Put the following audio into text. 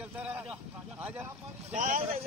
आजा।